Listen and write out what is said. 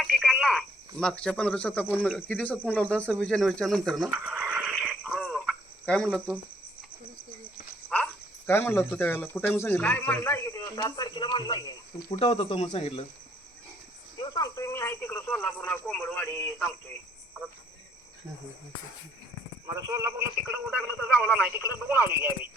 ठिकाण ना. मागच्या 15 दिवसात आपण किती दिवसात फोन लावला होता? 26 जानेवारीच्या नंतर ना? हो. काय म्हणला तो? हा. काय म्हणला तो त्यावेळेला? कुठे आहे म्हणून सांगितलं? काय म्हणलाय की तो 7 तारखेला म्हणलाय की. पण कुठं होता तो म्हणून सांगितलं? तो सांगतोय मी आहे तिकडं सोलापूरला, कोंबडवाडी सांगतोय. मला सोलापूरला तिकडं उडाकलं तर गावला नाही, तिकडं बघून आलो की आम्ही.